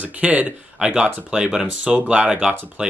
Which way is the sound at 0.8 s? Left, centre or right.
Right.